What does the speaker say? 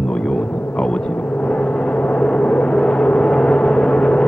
のように青白く。